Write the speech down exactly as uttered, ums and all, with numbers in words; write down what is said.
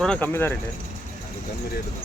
கம்மி தான் ரேட்டு. அது கம்மி ரேட்டு தான்.